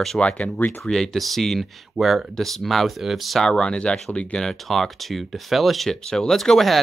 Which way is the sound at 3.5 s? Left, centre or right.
Centre.